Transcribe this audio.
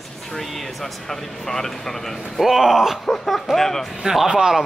3 years, I haven't even farted in front of her. Whoa! Never. I fart on